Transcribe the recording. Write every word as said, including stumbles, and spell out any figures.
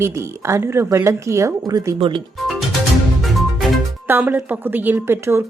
நிதி அனுர வழங்கிய உறுதிமொழி. தமிழர் பகுதியில் பெற்றோர்.